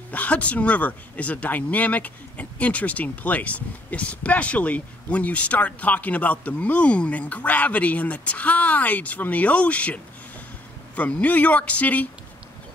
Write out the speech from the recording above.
The Hudson River is a dynamic and interesting place, especially when you start talking about the moon and gravity and the tides from the ocean. From New York City